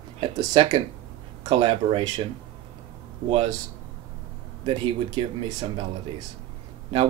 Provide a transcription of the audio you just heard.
At the second collaboration was that he would give me some melodies. Now,